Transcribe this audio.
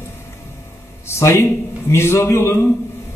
Sayın Mirzalıoğlu'nun